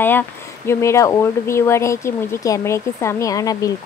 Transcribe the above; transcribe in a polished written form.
जो मेरा old viewer है कि मुझे कैमरे के सामने आना बिल्कुल।